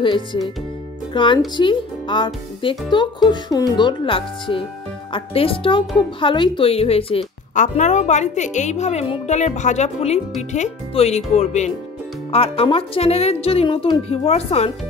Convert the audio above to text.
হয়েছে, ক্রাঞ্চি আর দেখতেও খুব সুন্দর লাগছে, আর টেস্টটাও খুব ভালোই তৈরি হয়েছে। আপনারাও বাড়িতে এইভাবে মুগ ডালের ভাজা পুলি পিঠে তৈরি করবেন। আর আমার চ্যানেলের যদি নতুন ভিউয়ার্স হন,